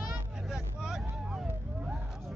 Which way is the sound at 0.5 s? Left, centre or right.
Centre.